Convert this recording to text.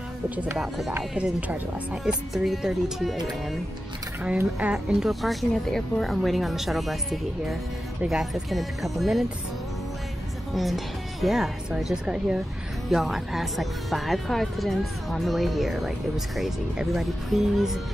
which is about to die because I didn't charge it last night. It's 3:32 a.m. I am at indoor parking at the airport. I'm waiting on the shuttle bus to get here. The guy says it's gonna be a couple minutes. And yeah, so I just got here. Y'all, I passed like 5 car accidents on the way here. Like, it was crazy. Everybody, please.